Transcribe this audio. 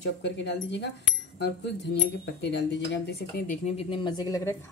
Chop करके डाल दीजिएगा और कुछ धनिया के पत्ते डाल दीजिएगा। आप देख सकते हैं देखने में कितने मज़े के लग रहा है।